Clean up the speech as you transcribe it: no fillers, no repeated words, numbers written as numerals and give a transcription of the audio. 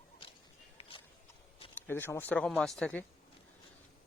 এতে সমস্ত রকম মাছ থাকে।